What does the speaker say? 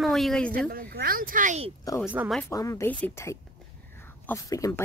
Know what you guys do. I'm a ground type. Oh, it's not my fault. I'm a basic type. I'll freaking bite.